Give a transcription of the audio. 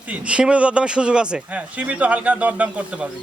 3। সীমিত দরদামের সুযোগ আছে। হ্যাঁ, সীমিত হালকা দরদাম করতে পারবে।